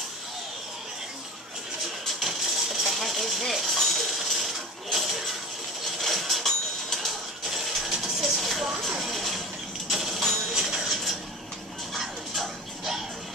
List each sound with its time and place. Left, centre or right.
2.0 s a sound: centre
7.4 s vehicle: centre
8.0 s music: centre
8.9 s a sound: centre
10.5 s music: centre
10.9 s vehicle: centre
11.9 s dog: centre